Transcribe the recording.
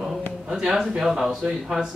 而且他是比较老，所以他是。